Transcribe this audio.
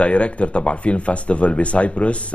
Director تبع ال film festival ب Cyprus.